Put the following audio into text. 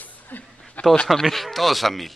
Todos a mil. Todos a mil.